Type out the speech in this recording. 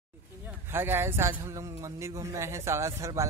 Hi guys, आज हम लोग मंदिर घूमने आए हैं सालासर।